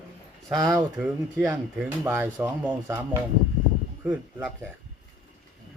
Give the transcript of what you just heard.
เช้าถึงเที่ยงถึงบ่าย2 โมง3 โมง คือรับแขก